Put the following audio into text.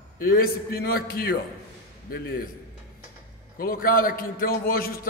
Esse pino aqui, ó. Beleza. Colocado aqui, então, eu vou ajustar.